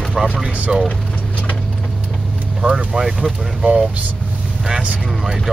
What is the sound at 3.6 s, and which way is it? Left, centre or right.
Speech, right.